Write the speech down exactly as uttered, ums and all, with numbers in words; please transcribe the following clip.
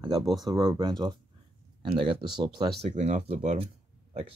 I got both the rubber bands off, and I got this little plastic thing off the bottom, like